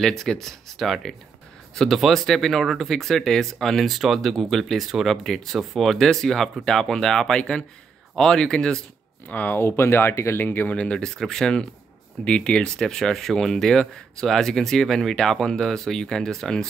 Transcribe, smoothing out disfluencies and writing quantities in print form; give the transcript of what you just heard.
Let's get started. So the first step in order to fix it is uninstall the Google Play Store update. So for this, you have to tap on the app icon, or you can just open the article link given in the description. Detailed steps are shown there. So as you can see, when we tap on the, so you can just